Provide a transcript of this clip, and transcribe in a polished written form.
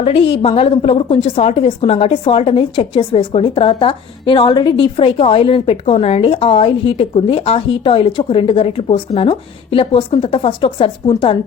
Already ఈ బంగాళదుంపలో కూడా కొంచెం సాల్ట్ వేసుకున్నాం కాబట్టి సాల్ట్ అనేది చెక్ చేసి వేసుకోండి. తర్వాత నేను ఆల్రెడీ డీప్ ఫ్రైకి ఆయిల్ అనేది పెట్టుకున్నానండి. ఆ ఆయిల్ హీట్ ఎక్కుంది. ఆ హీట్ ఆయిల్ వచ్చి ఒక 2 గరిటెలు పోసుకున్నాను. ఇలా పోసుకున్న తర్వాత ఫస్ట్ ఒకసారి స్పూన్తో అంతా